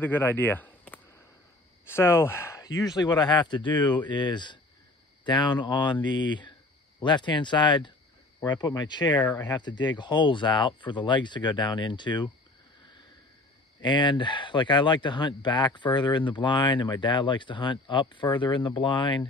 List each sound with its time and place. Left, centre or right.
0.0 s speech: centre
9.6 s speech: centre
13.7 s speech: centre